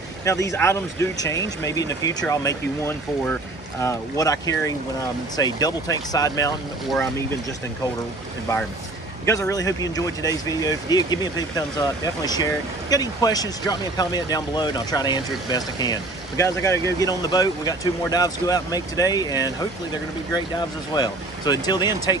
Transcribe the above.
Now these items do change. Maybe in the future I'll make you one for what I carry when I'm, say, double tank side mountain, or I'm even just in colder environments. Guys, I really hope you enjoyed today's video. If you did, give me a big thumbs up. Definitely share it. If you got any questions, drop me a comment down below and I'll try to answer it the best I can. But guys, I got to go get on the boat. We got two more dives to go out and make today, and hopefully they're going to be great dives as well. So until then, take